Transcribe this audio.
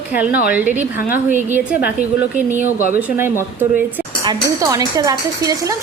খেলনা অলরেডি ভাঙা হয়ে গিয়েছে, বাকিগুলোকে নিয়েও গবেষণায় মত্ত রয়েছে। আর যেহেতু অনেকটা রাতে ফিরেছিলাম,